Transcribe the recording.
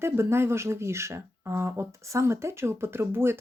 Тебе найважливіше, от саме те, чого потребує.